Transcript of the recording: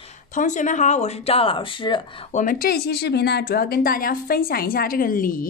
同学们好，我是赵老师。我们这期视频呢，主要跟大家分享一下这个礼。